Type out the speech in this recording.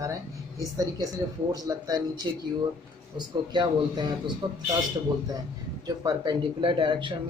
रहे हैं। इस तरीके से जो फोर्स लगता है नीचे की ओर उसको क्या बोलते हैं, तो उसको थ्रस्ट बोलते हैं। जो परपेंडिकुलर डायरेक्शन में।